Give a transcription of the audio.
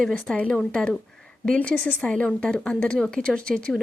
స్థాయిలో ఉంటారు. డీల్ చేసే స్థాయిలో ఉంటారు. అందరినీ ఒకే చోట చేర్చి.